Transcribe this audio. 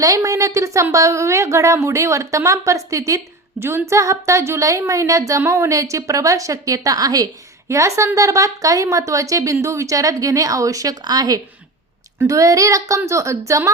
जुलै महिन्यातील संभाव्य घडामोडी. वर्तमान परिस्थितीत जूनचा हप्ता जुलै महिन्यात जमा होण्याची प्रबळ शक्यता आहे. या संदर्भात काही महत्त्वाचे बिंदू विचारात घेणे आवश्यक आहे. दुहेरी रक्कम जमा.